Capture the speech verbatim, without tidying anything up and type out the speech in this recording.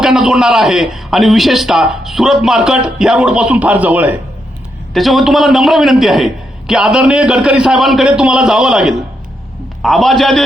तालुक्यांना जोडणार आहे आणि विशेषतः सुरत मार्केट या रोडपासून फार जवळ आहे. त्याच्यामुळे तुम्हाला नम्र विनंती आहे की आदरणीय गडकरी साहेबांकडे तुम्हाला जावं लागेल. आबा ज्या.